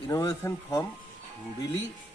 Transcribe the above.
Innovation from Billy.